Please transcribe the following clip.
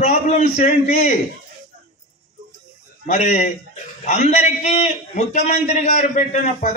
Problems ఏంటి? మరి అందరికీ ముఖ్యమంత్రి గారు పెట్టిన